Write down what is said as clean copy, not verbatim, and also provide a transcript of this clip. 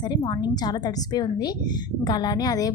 సరే మార్నింగ్ చాలా తడిసిపోయి ఉంది. ఇంకా అలానే అదే.